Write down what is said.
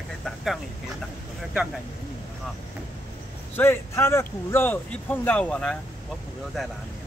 可以打，杠也可以打，这个杠杆原理嘛哈。所以他的骨肉一碰到我呢，我骨肉在哪里？